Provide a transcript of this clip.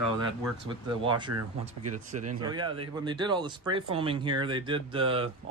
How that works with the washer once we get it set in here. So yeah, when they did all the spray foaming here, they did